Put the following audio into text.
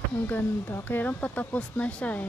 Ang ganda. Kaya lang patapos na siya eh.